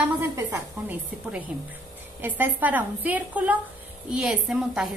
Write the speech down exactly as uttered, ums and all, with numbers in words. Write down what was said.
Vamos a empezar con este, por ejemplo. Esta es para un círculo y este montaje.